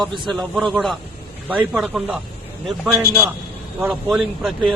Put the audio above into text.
ఆఫీసర్లు ఎవ్వరూ కూడా భయపడకుండా నిర్భయంగా ఇవాళ పోలింగ్ ప్రక్రియ.